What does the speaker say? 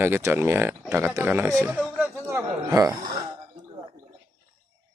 আগে চান মিয়া ঢাকা থেকে আনা হয়েছে। হ্যাঁ।